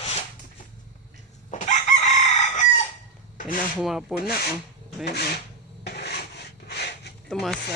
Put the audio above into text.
Yan na, humapo na oh. Ayan oh. Tumaas.